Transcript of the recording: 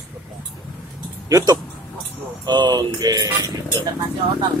YouTube. Oh, nggih. Internasional.